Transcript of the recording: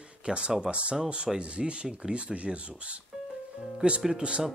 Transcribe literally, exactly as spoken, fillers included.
Que a salvação só existe em Cristo Jesus. Que o Espírito Santo